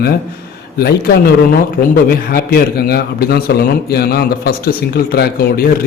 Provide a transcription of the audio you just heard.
Lyca நிறுவனம் ரொம்பவே ஹாப்பியாக இருக்காங்க அப்படி தான் சொல்லணும். ஏன்னா அந்த ஃபஸ்ட்டு சிங்கிள் ட்ராக்கோடைய